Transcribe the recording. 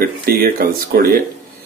ಗಟ್ಟಿಗೆ ಕಲ್ಸ್ಕೊಳ್ಳಿ.